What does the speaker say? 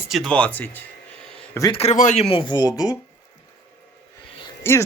220. Відкриваємо воду. І